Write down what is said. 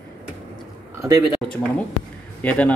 అదేవిధంగా వచ్చి మనము ఏదైనా.